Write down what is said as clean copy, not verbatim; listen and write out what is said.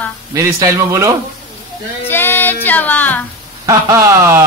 मेरी स्टाइल में बोलो। जय चवा।